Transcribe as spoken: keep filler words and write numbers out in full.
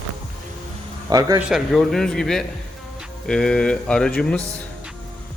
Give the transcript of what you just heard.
Arkadaşlar, gördüğünüz gibi e, aracımız.